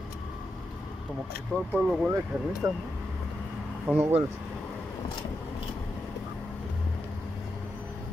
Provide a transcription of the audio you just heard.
Como que todo el pueblo huele a carnitas, ¿no? ¿O no huele?